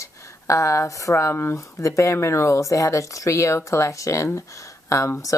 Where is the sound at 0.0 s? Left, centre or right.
Left.